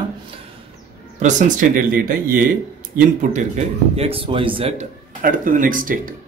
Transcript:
Present state எழுதிக்கிட்டேன். ஏ input இருக்குது X Y Z. அடுத்தது next state.